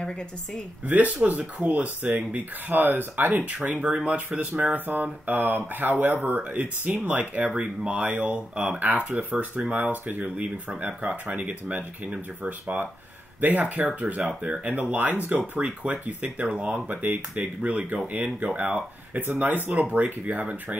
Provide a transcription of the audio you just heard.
Never get to see. This was the coolest thing because I didn't train very much for this marathon. However, it seemed like every mile after the first 3 miles, because you're leaving from Epcot trying to get to Magic Kingdom's your first spot, they have characters out there, and the lines go pretty quick. You think they're long, but they really go in, go out. It's a nice little break if you haven't trained.